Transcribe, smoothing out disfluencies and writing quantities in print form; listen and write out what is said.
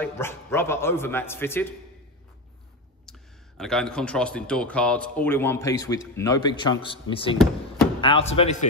Rubber overmats fitted. And again, the contrasting door cards, all in one piece with no big chunks missing out of anything.